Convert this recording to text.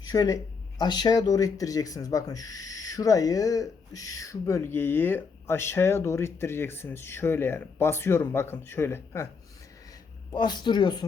Şöyle aşağıya doğru ittireceksiniz. Bakın şurayı, şu bölgeyi aşağıya doğru ittireceksiniz. Şöyle yani. Basıyorum bakın şöyle. Heh. Bastırıyorsunuz.